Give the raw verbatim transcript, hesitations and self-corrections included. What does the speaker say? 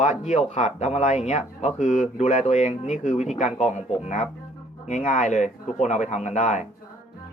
เยี่ยวขัดทำอะไรอย่างเงี้ยก็คือดูแลตัวเองนี่คือวิธีการกรองของผมนะครับ ง่ายๆเลย ทุกคนเอาไปทำกันได้